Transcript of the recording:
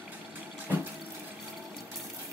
(no speech)